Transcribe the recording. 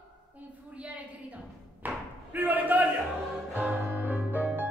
Un furiere gridò: Viva l'Italia!